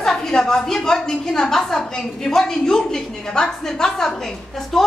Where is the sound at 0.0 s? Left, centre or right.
Centre.